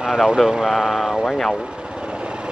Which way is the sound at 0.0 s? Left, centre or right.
Centre.